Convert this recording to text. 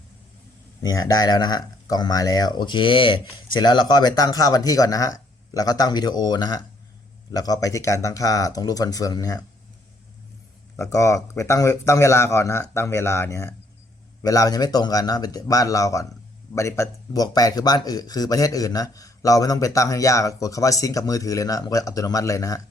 นี่ฮะได้แล้วนะฮะกล้องมาแล้วโอเค เสร็จแล้วเราก็ไปตั้งค่าวันที่ก่อนนะฮะแล้วก็ตั้งวิดีโอนะฮะ แล้วก็ไปที่การตั้งค่าตรงรูปฟันเฟืองนะฮะ แล้วก็ไปตั้งเวลาก่อนนะฮะตั้งเวลาเนี่ยฮะ เวลามันยังไม่ตรงกันนะเป็นบ้านเราก่อนบัดนี้+8คือบ้านอื่นคือประเทศอื่นนะเราไม่ต้องไปตั้งให้ยากกดคำว่า sync กับมือถือเลยนะมันก็อัตโนมัติเลยนะฮะ